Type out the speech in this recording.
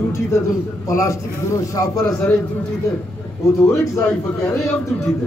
دوٹی تہ دن پلاسٹک دنو شاپر اس ارے دوٹی تہ، او تو ہرک زائیفہ کہ ارے اف دوٹی تہ۔